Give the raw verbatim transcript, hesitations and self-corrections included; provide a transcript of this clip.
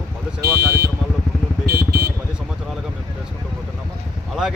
పలు సేవా కార్యక్రమాల్లో ముందుండి ఈ పది సంవత్సరాలుగా మేము చేసుకుంటూ పోతున్నాము. అలాగే.